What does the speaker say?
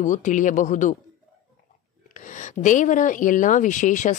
ತಿಳಿಯಬಹುದು. ದೇವರ ಎಲ್ಲ ವಿಶೇಷ.